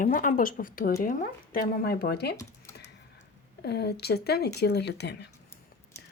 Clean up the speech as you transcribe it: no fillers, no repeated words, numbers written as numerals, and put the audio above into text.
Або ж повторюємо тему My Body, частини тіла людини.